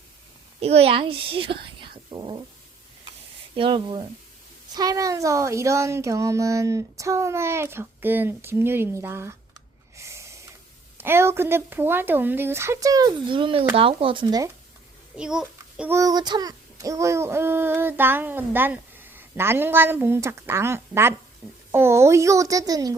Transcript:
이거 양 실화냐고. 여러분, 살면서 이런 경험은 처음을 겪은 김유리입니다. 에휴, 근데 보관할 데 없는데 이거 살짝이라도 누르면 이거 나올 것 같은데? 이거 참, 이거, 난관 봉착, 이거 어쨌든 이거.